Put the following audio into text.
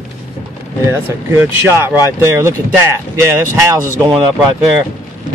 Yeah, that's a good shot right there. Look at that. Yeah, there's houses going up right there.